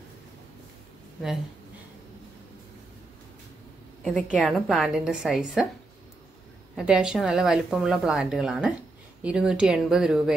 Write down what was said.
ഇതൊക്കെയാണ് പ്ലാന്റിന്റെ സൈസ്. അത്യാവശ്യം നല്ല വലിപ്പമുള്ള പ്ലാന്റുകളാണ്. 280 രൂപ.